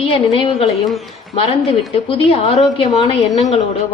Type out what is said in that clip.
தீய நினைவுகளையும் மறந்துவிட்டு புதிய ஆரோக்கியமான எண்ணங்களோடு.